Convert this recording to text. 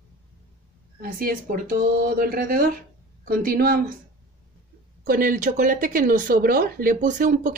Así es por todo alrededor. Continuamos. Con el chocolate que nos sobró, le puse un poquito.